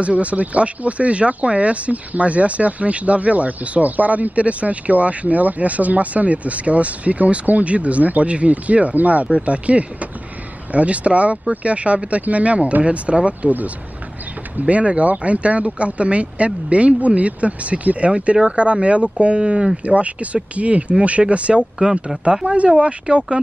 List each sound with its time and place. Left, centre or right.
0.0 s speech: right
14.6 s speech: right